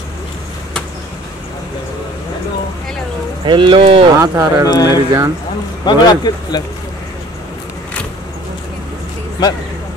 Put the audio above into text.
Hello. हाथ आ रहा है मेरी जान। मैम आपके लेफ्ट। मैम।